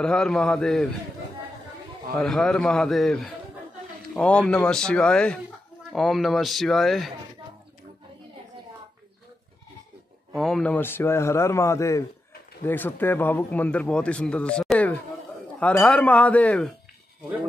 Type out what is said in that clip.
हर हर महादेव, हर हर महादेव। ओम नमः शिवाय, ओम नमः शिवाय, ओम नमः शिवाय, हर हर महादेव। देख सकते हैं भावुक मंदिर बहुत ही सुंदर दर्शन। हर हर महादेव।